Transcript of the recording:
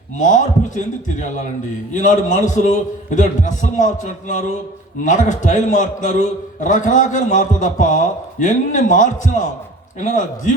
మార్పు చెంది తిరిగి వెళ్ళాలండి. ఈనాడు మనుషులు ఏదో డ్రెస్సులు మార్చుకుంటున్నారు, నడక స్టైల్ మారుతున్నారు, రకరకాలు మారుతారు తప్ప ఎన్ని మార్చినా.